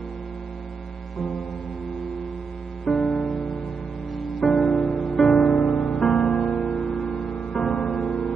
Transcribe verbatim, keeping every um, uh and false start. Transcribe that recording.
(no speech)